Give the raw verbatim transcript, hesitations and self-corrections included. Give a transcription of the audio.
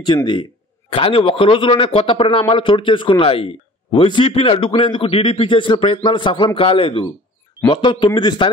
కానీ ఒక్క రోజులోనే కొత్త పరిణామాలు చోటు చేసుకున్నాయి. వైసీపీని అడ్డుకునేందుకు టీడీపీ చేసిన ప్రయత్నాలు సఫలం కాలేదు. మొత్తం తొమ్మిది స్థానిక